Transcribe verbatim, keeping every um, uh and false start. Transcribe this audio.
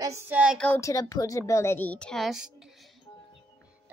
Let's uh, go to the posability test.